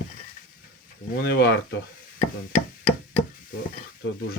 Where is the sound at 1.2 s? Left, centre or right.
Left.